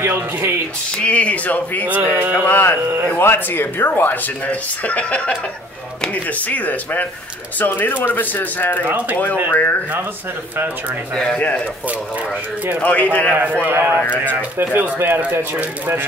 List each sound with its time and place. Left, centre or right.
0.0 s speech: right
0.9 s speech: left
1.9 s speech: right
2.4 s speech: left
6.4 s speech: left
8.8 s speech: right
9.5 s speech: left
11.3 s speech: left
12.8 s speech: left
13.3 s speech: right
13.7 s speech: right
13.9 s speech: left
15.0 s speech: right